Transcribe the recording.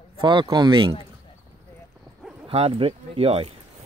Falcon Wing. Hard brake. Jaj.